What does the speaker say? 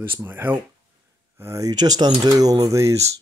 This might help. You just undo all of these.